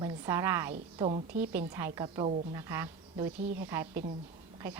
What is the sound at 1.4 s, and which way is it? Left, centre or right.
A woman's voice, centre.